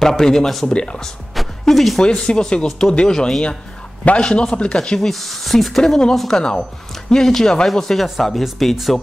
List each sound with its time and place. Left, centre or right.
0.0 s speech: centre
1.3 s music: centre
2.0 s speech: left
4.2 s speech: left
5.0 s speech: centre